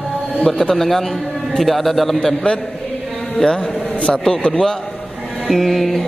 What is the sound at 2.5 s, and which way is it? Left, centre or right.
Speech, left.